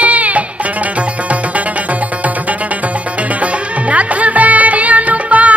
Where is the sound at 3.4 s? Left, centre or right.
Right.